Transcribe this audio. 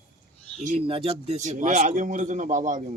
ইনি নজদ দেশে বাস আগে মরেছে না বাবা আগে?